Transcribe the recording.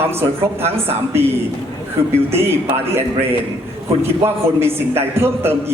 ความสวยครบทั้ง 3 B คือ Beauty Body and Brain คุณคิดว่าควรมีสิ่งใดเพิ่มเติมอีก